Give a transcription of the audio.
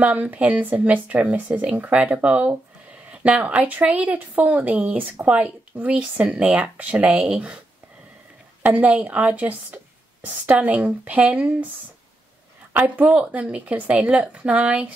Mum pins of Mr. and Mrs. Incredible. Now, I traded for these quite recently, actually, and they are just stunning pins. I brought them because they look nice.